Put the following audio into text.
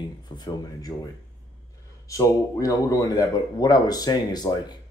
Fulfillment and joy. So, you know, we'll go into that, but what I was saying is like,